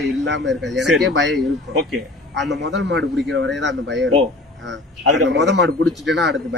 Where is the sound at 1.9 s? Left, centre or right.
Centre.